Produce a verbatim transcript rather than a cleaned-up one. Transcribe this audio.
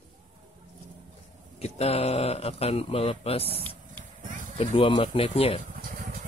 Kita akan melepas kedua magnetnya.